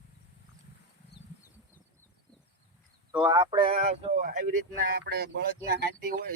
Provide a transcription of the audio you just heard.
તો આપણે જો આવી રીતના આપણે બળદના હાથી હોય.